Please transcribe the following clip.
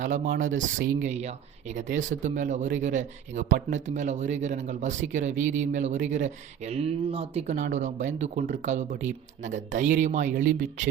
நலமானதை செய்யுங்க ஐயா. எங்கள் தேசத்து மேலே வருகிற, எங்கள் பட்டணத்து மேலே வருகிற, நாங்கள் வசிக்கிற வீதியின் மேலே வருகிற எல்லாத்துக்கும் ஆண்டவர் பயந்து கொண்டிருக்காதபடி நாங்கள் தைரியமாக எழும்பி.